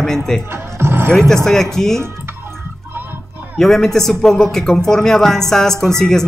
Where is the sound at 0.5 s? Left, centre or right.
Right.